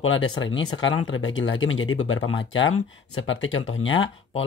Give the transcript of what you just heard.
Pola dasar ini sekarang terbagi lagi menjadi beberapa macam, seperti contohnya pola